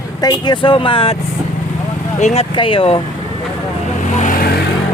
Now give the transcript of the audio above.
Thank you so much. Ingat kayo.